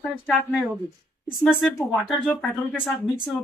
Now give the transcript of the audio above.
Start नहीं होगी। इसमें सिर्फ वाटर जो पेट्रोल के साथ मिक्स।